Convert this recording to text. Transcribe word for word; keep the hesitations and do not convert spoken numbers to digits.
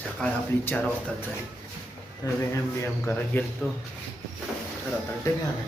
सकाळ आपली चार वाजताच झाली, तर व्यायाम बियाम करा गेलतो. तर आता डबे आणायला.